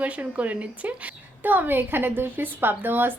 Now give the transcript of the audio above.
পরিবেশন করে নিচ্ছি। তো আমি এখানে 2 পিস পাবদা মাছ।